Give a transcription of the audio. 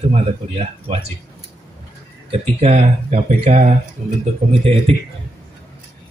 Itu mata kuliah wajib. Ketika KPK membentuk komite etik.